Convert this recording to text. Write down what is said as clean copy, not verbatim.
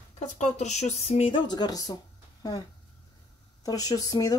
كتبقاو ترشوا السميده وتقرصوا، ها ترشوا السميده.